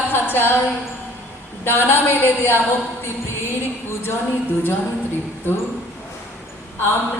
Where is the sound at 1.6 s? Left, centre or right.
Left.